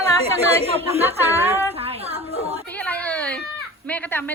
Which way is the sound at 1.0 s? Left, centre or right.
Centre.